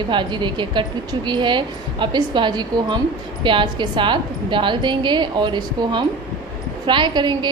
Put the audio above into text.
भाजी देखिए कट चुकी है। अब इस भाजी को हम प्याज के साथ डाल देंगे और इसको हम फ्राई करेंगे।